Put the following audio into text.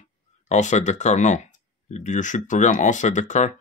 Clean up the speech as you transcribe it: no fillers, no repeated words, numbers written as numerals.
Outside the car, no. You should program outside the car.